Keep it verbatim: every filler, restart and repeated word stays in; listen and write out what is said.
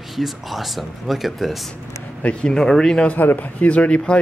He's awesome. Look at this. Like, he already knows how to, he's already potty.